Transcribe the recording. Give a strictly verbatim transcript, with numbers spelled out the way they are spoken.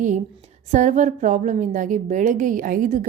Server ಪ್ರಾಬ್ಲಮಿಂದಾಗಿ ಬೆಳಗ್ಗೆ ಐದು.